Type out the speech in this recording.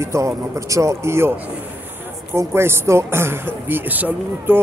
Ritorno. Perciò io con questo vi saluto.